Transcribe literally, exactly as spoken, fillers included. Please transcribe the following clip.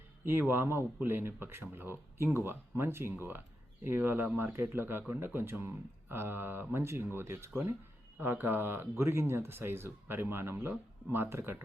ఈ వామ ఉప్పు లేని పక్షంలో ఇంగువ, మంచి ఇంగువ, ఇవాళ మార్కెట్లో కాకుండా కొంచెం మంచి ఇంగువ తెచ్చుకొని ఒక గురిగింజంత సైజు పరిమాణంలో మాత్ర కట్టు.